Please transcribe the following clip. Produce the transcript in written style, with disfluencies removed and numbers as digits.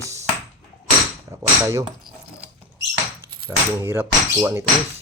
Nakuha tayo. Grabeng hirap kuha nito guys.